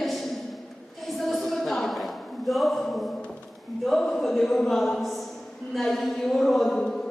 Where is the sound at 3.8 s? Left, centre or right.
Centre.